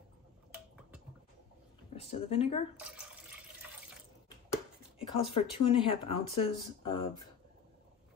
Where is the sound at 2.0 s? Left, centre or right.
Left.